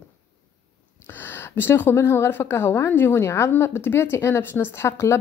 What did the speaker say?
باش ناخذ منها مغرفه كهو. عندي هوني عظمه، بطبيعتي أنا باش نستحق.